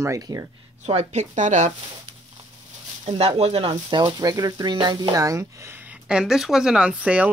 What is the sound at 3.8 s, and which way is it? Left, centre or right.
Speech, right.